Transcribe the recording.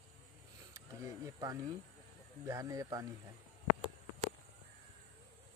ये पानी बिहार में ये पानी है।